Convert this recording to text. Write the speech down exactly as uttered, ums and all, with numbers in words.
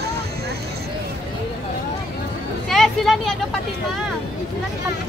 Sila ni ano, Fatima. Sila ni Fatima.